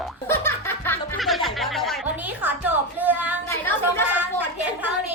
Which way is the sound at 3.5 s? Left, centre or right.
Centre.